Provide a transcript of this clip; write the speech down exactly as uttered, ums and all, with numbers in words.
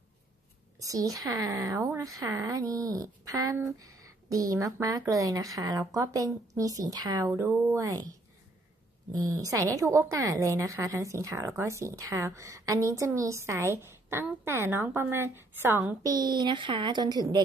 สีขาวนะคะ นี่ผ้า ดีมากๆเลยนะคะ แล้วก็เป็นมีสีเทาด้วย นี่ใส่ได้ทุกโอกาสเลยนะคะ ทั้งสีขาวแล้วก็สีเทา อันนี้จะมีไซส์ตั้งแต่น้องประมาณ สอง ปีนะคะ จนถึงเด็ก